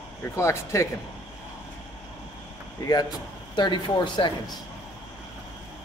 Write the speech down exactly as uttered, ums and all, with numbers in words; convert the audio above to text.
Your clock's ticking. You got thirty-four seconds.